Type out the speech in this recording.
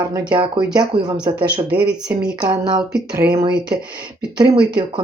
Гарно дякую. Дякую вам за те, що дивитеся мій канал, підтримуєте в